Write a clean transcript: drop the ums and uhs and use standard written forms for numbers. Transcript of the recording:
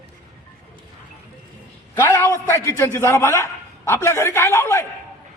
काय अवस्था आहे किचनची जरा बघा. आपल्या घरी काय लावलंय?